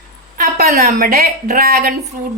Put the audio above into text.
അപ്പം നമ്മുടെ dragon fruit.